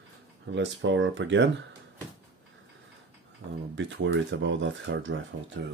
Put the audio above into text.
Let's power up again. I'm a bit worried about that hard drive out there.